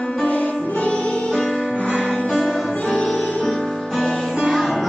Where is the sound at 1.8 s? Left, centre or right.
Left.